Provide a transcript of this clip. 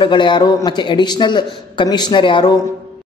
ಯಾರು ಮತ್ತು additional commissioner ಯಾರು?